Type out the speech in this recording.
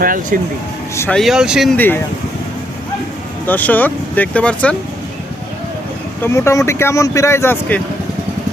সিন্ধি। সাইয়াল সিন্ধি। দর্শক দেখতে পাচ্ছেন। তো মোটামুটি কেমন প্রাইস আজকে?